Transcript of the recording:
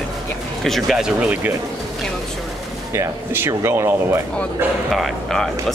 Yeah. Because your guys are really good. Came up short. Yeah, this year we're going all the way. All the way. All right, all right. Let's